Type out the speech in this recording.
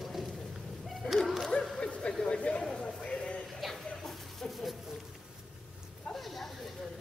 Other than that, we didn't really.